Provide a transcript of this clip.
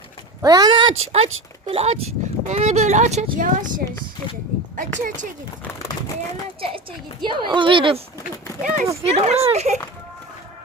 Ayağını aç aç. Böyle aç. Ayağını böyle aç aç. Yavaş yavaş hadi. Aça aça git. Ayağını aça aça git. Yavaş Aferin. yavaş. Yavaş Aferin. yavaş.